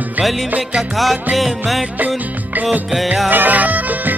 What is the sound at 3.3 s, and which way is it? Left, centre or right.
Music, right.